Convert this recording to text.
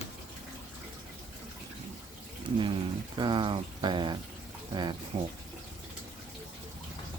19886